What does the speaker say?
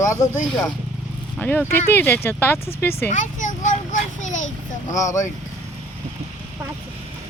वाजवतोय का? अयो, किती आहे त्याच्यात? पाचच पीस आहे. असं गोल गोल फिरायचं. हा, राईट. पाच.